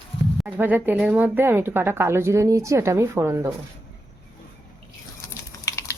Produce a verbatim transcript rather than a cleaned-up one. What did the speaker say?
মাছ ভাজা তেলের মধ্যে আমি একটু কাটা কালো জিরে নিয়েছি, এটা আমি ফোড়ন দেবো।